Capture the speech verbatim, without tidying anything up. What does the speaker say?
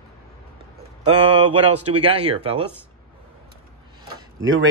Uh, what else do we got here, fellas? New